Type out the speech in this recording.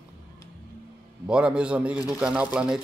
Bora, meus amigos do canal Planeta.